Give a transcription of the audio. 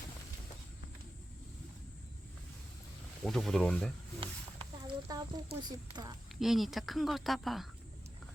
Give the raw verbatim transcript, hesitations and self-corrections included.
엄청 부드러운데? 나도 따보고 싶다. 얘는 이따 큰 걸 따봐.